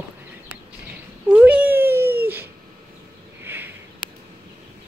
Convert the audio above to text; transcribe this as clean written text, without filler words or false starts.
Oui.